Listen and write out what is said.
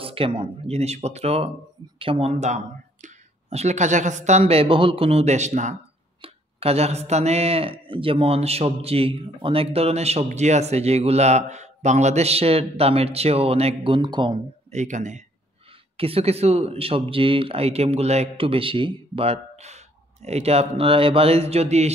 কেমন, জিনিসপত্র কেমন দাম। আসলে কাজাখস্তান ব্যয়বহুল কোনো দেশ না। কাজাখস্তানে যেমন সবজি, অনেক ধরনের সবজি আছে যেগুলা বাংলাদেশের দামের চেয়েও অনেক গুণ কম। এইখানে কিছু কিছু সবজির আইটেমগুলো একটু বেশি, বাট এটা আপনারা এভারেজ যদি।